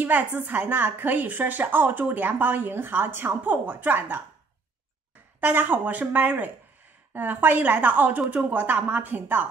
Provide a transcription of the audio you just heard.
意外之财呢，可以说是澳洲联邦银行强迫我赚的。大家好，我是 Mary，欢迎来到澳洲中国大妈频道。